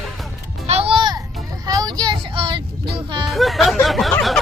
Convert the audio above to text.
How years old do you have?